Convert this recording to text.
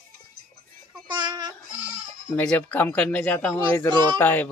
मैं जब काम करने जाता हूँ, ये रोता है।